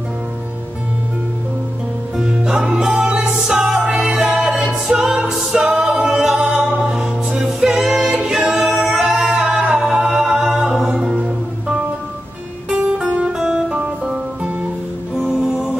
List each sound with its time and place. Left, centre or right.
2.1 s music: centre
11.1 s music: centre
13.4 s music: centre